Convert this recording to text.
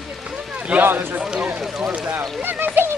Yeah, there's a.